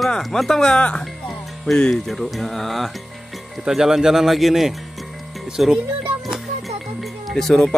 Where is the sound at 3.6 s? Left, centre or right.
Centre.